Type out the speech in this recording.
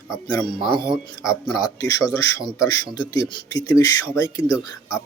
আপনার মা হোক, আপনার আত্মীয় স্বজন, সন্তান সন্ততি, পৃথিবীর সবাই কিন্তু।